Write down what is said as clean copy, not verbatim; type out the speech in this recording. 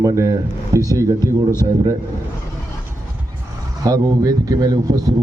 ಮಾನ್ಯ PC Gaddigouda ಸಾಹೇಬ್ರೆ ಹಾಗೂ ವೇದಿಕೆ ಮೇಲೆ ಉಪಸ್ಥಿತರು.